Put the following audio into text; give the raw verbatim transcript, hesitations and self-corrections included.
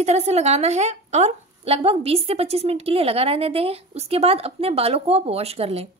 तरह से लगाना है और लगभग बीस से पच्चीस मिनट के लिए लगा रहने दें। उसके बाद अपने बालों को आप वॉश कर लें।